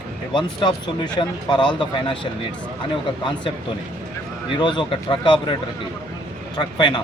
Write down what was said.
One stop solution for all the financial needs అనే ఒక కాన్సెప్ట్తోని ఈరోజు ఒక ట్రక్ ఆపరేటర్కి ట్రక్ ఫైనాన్స్.